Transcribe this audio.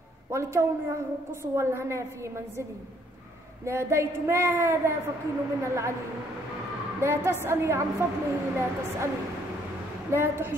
والكون يرقص والهنا في منزلي. ناديت ما هذا فقيل من العلي، لا تسألي عن فضله لا تسألي، لا.